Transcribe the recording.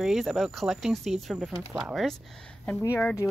About collecting seeds from different flowers, and we are doing